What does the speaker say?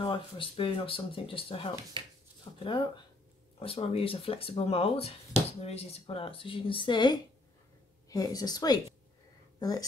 Knife or a spoon or something just to help pop it out. That's why we use a flexible mould, so they're easy to pull out. So as you can see, here is a sweet. Now let's